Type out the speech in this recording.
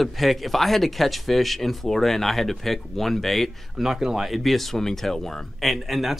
If I had to catch fish in Florida and I had to pick one bait, I'm not gonna lie, it'd be a swimming tail worm. And that's